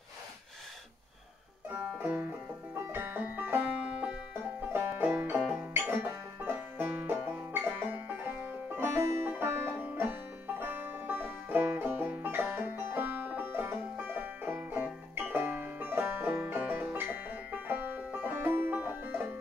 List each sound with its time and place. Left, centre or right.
2.0 s music: right